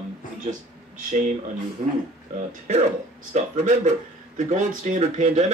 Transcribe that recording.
Just shame on you who. Terrible stuff. Remember, the gold standard pandemic.